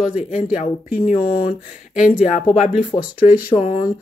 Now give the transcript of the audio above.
Just dey end their opinion, end their probably frustration.